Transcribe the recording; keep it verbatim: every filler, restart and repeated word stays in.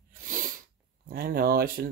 I know, I shouldn't.